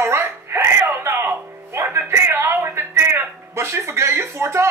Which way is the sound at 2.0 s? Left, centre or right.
Right.